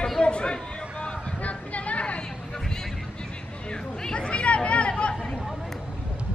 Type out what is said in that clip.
Jookseb.